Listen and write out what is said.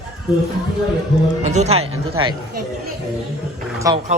อันสุดท้าย อันสุดท้าย เข้า